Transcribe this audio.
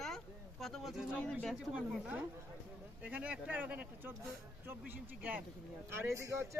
কত বলছে? 24 ইঞ্চি পর পর না? এখানে একটা আর ওখানে একটা, 14, 24 ইঞ্চি গ্যাপ। আর এদিকে হচ্ছে।